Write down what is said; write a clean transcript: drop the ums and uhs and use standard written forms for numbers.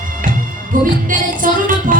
গোবিন্দের চরণ।